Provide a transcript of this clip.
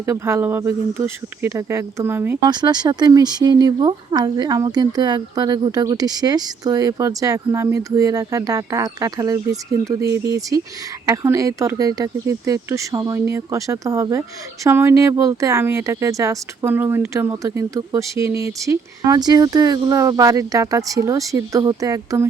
ভালোভাবে কিন্তু শুটকিটাকে একদম আমি মশলার সাথে মিশিয়ে নিব। আর আমার কিন্তু একবারে ঘুটাঘুটি শেষ। তো এ পর্যায়ে এখন আমি ধুয়ে রাখা ডাটা আর কাঁঠালের বীজ কিন্তু দিয়ে দিয়েছি। এখন এই তরকারিটাকে কিন্তু একটু সময় নিয়ে কষাতে হবে। সময় নিয়ে বলতে আমি এটাকে জাস্ট 15 মিনিটের মতো কিন্তু কষিয়ে নিয়েছি। আমার যেহেতু এগুলো বাড়ির ডাটা ছিল, সিদ্ধ হতে একদমই